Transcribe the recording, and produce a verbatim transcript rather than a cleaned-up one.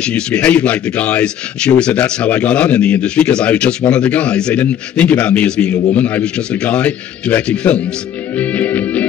She used to behave like the guys. She always said, that's how I got on in the industry, because I was just one of the guys. They didn't think about me as being a woman. I was just a guy directing films.